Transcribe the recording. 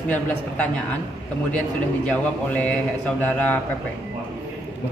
19 pertanyaan, kemudian sudah dijawab oleh saudara PP.